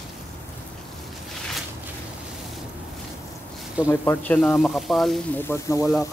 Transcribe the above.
Ito may part siya na makapal, may part na wala.